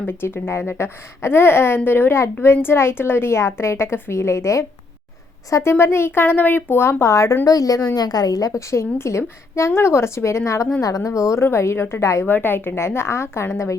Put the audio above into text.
പറ്റിയിട്ടുണ്ടായിരുന്നു കേട്ടോ. അത് എന്താ ഒരു അഡ്വഞ്ചർ ആയിട്ടുള്ള ഒരു യാത്രയായിട്ടൊക്കെ ഫീൽ ചെയ്തേ. സത്യം പറഞ്ഞാൽ ഈ കാണുന്ന വഴി പോകാൻ പാടുണ്ടോ ഇല്ലെന്നൊന്നും ഞങ്ങൾക്കറിയില്ല. പക്ഷേ എങ്കിലും ഞങ്ങൾ കുറച്ച് പേര് നടന്ന് നടന്ന് വേറൊരു വഴിയിലോട്ട് ഡൈവേർട്ട് ആയിട്ടുണ്ടായിരുന്നു. ആ കാണുന്ന വഴി.